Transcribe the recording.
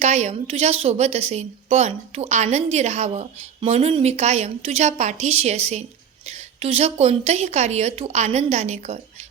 कायम तुझ्यासोबत असेन, पण तू आनंदी राहावं म्हणून मी कायम तुझ्या पाठीशी असेन. तुझं कोणतंही कार्य तू आनंदाने कर.